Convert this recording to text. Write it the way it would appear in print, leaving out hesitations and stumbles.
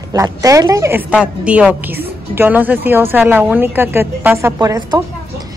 La tele está dioquis. Yo no sé si yo sea la única que pasa por esto.